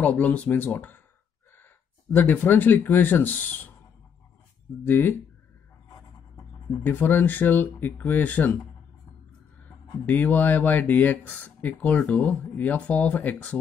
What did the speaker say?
Problems means what? The differential equations, the differential equation dy by dx equal to f of xy.